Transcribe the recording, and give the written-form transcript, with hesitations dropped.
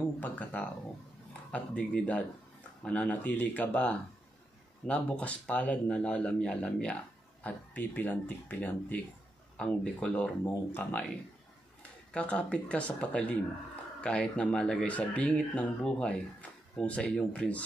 Pagkatao at dignidad, mananatili ka ba na bukas palad na lalamya-lamya at pipilantik-pilantik ang dekolor mong kamay? Kakapit ka sa patalim kahit na malagay sa bingit ng buhay kung sa iyong prinsipyo.